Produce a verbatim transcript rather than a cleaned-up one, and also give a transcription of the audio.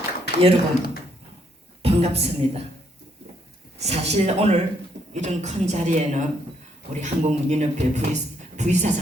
여러분 반갑습니다. 사실 오늘 이런 큰 자리에는 우리 한국문인협회 부이사장.